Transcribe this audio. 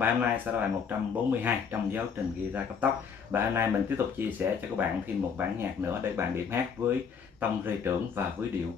Bài hôm nay sẽ là bài 142 trong giáo trình guitar cấp tốc. Bài hôm nay mình tiếp tục chia sẻ cho các bạn thêm một bản nhạc nữa để bạn điểm hát với tông rê trưởng và với điệu.